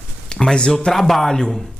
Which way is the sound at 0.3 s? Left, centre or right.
Left.